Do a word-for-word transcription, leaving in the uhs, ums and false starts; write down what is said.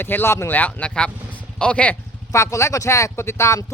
Test รอบหนึ่งแล้วนะครับ โอเค ฝากกดไลค์กดแชร์กดติดตาม